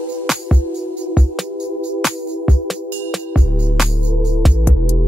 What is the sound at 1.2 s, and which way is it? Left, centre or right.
Music, right.